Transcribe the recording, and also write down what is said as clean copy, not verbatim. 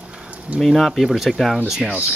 May not be able to take down the snails.